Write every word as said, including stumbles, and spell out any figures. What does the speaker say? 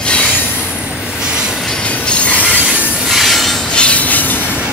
(no speech)